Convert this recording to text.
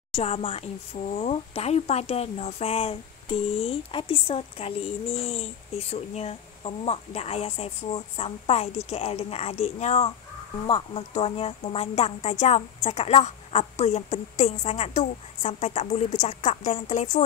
Drama info daripada novel di episod kali ini. Esoknya, emak dan ayah Saiful sampai di KL dengan adiknya. Emak mertuanya memandang tajam. Cakaplah, apa yang penting sangat tu sampai tak boleh bercakap dalam telefon.